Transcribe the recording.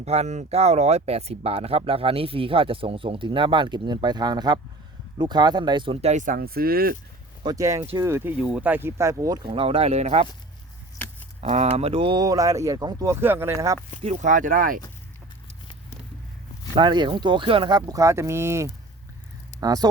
1,980 บาทนะครับ ราคานี้ฟรีค่าจะส่งส่งถึงหน้าบ้านเก็บเงินปลายทางนะครับ ลูกค้าท่านใดสนใจสั่งซื้อ ก็แจ้งชื่อที่อยู่ใต้คลิปใต้โพสต์ของเราได้เลยนะครับ มาดูรายละเอียดของตัวเครื่องกันเลยนะครับ ที่ลูกค้าจะได้ รายละเอียดของตัวเครื่องนะครับ ลูกค้าจะมี โซ่